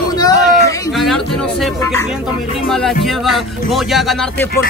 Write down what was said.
Ganarte no sé porque el viento mi rima la lleva. Voy a ganarte porque